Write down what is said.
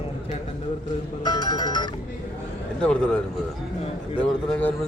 ചേട്ടന്റെ ബർത്ത്ഡേ വരുമ്പോൾ? എന്റെ ബർത്ത്ഡേ വരുമ്പോൾ.